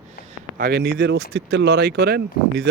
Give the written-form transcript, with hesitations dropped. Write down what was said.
আগে নিজের অস্তিত্বের লড়াই করেন, নিজের।